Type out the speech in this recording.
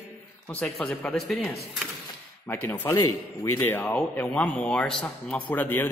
Consegue fazer por causa da experiência. Mas que nem eu falei, o ideal é uma morsa, uma furadeira.